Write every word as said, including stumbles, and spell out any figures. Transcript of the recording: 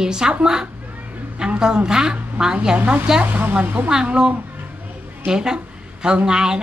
Sống á, ăn tương tháng mà giờ nó chết thôi mình cũng ăn luôn vậy đó. Thường ngày.